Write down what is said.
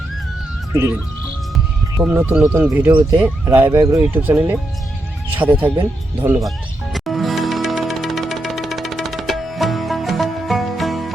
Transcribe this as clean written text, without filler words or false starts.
দিবেন। খুব নতুন নতুন ভিডিওতে রায়বা এগ্রো ইউটিউব চ্যানেলে সাথে থাকবেন। ধন্যবাদ।